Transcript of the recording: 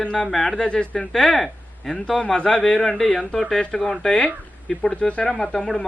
మేడ చేసి తింటే ఎంతో మజా వేరు అండి, ఎంతో టేస్ట్గా ఉంటాయి. ఇప్పుడు చూసారా మా తమ్ముడు.